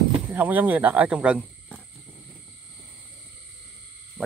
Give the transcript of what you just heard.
Không có giống như đặt ở trong rừng.